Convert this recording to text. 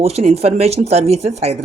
Ocean Information Services, Hyderabad.